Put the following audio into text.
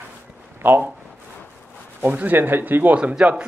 好，我们之前提过，什么叫？